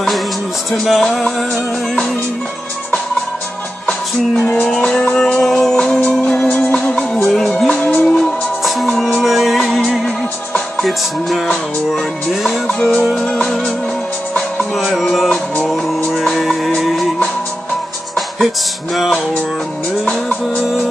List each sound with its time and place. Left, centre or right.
0.7 s music: centre
1.0 s music: centre
4.6 s music: centre
7.2 s music: centre
7.8 s music: left
8.2 s music: centre
12.4 s music: centre
14.9 s music: centre
18.9 s music: centre